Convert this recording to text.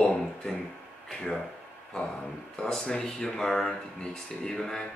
Und den Körper. Das nenne ich hier mal die nächste Ebene.